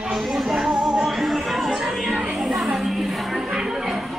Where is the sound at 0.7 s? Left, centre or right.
Centre.